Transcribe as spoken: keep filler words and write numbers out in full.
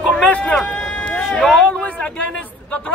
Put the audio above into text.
Commissioner, you always against the.